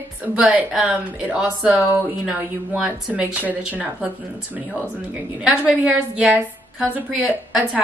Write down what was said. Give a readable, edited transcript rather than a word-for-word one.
But it also, you know, you want to make sure that you're not plucking too many holes in your unit. Natural baby hairs, yes, comes with pre-attached.